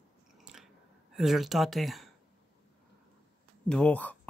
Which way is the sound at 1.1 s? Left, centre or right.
Centre.